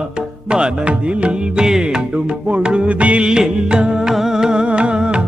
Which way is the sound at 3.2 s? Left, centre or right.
Centre.